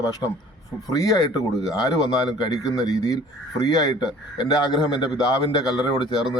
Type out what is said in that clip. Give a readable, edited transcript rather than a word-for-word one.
ഭക്ഷണം ഫ്രീ ആയിട്ട് കൊടുക്കുക. ആര് വന്നാലും കഴിക്കുന്ന രീതിയിൽ ഫ്രീ ആയിട്ട്. എന്റെ ആഗ്രഹം എന്റെ പിതാവിന്റെ കല്ലറയോട് ചേർന്ന്.